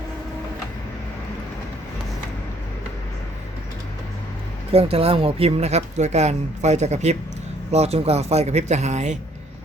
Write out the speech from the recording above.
เครื่องจะล้างหัวพิมพ์นะครับ โดยการไฟจะกระพริบ รอจนกว่าไฟกระพริบจะหาย